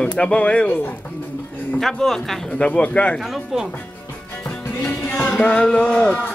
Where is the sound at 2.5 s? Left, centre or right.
Left.